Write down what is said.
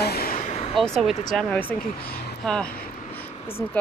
Also with the jam, I was thinking, isn't